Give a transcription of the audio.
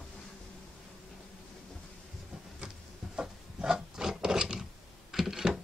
(no speech)